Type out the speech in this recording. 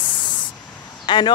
And